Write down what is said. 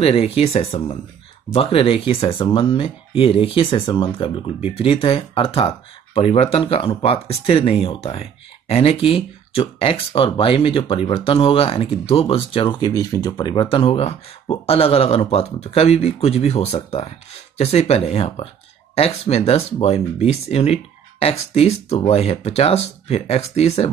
रेखीय सहसंबंध। वक्र रेखीय सहसंबंध में ये रेखीय सहसंबंध का बिल्कुल विपरीत है, अर्थात परिवर्तन का अनुपात स्थिर नहीं होता है। यानी कि जो x और y में जो परिवर्तन होगा, यानी कि दो चरों के बीच में जो परिवर्तन होगा वो अलग अलग अनुपात में कभी भी कुछ भी हो सकता है। जैसे पहले यहाँ पर x में 10, y में 20 यूनिट, x 30 तो y है 50, फिर x 30 है।